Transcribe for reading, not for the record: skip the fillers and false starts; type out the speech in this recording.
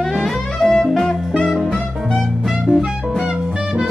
(no speech)